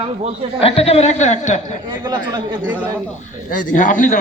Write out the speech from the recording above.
একটা ক্যামেরা, একটা একটা। হ্যাঁ, আপনি।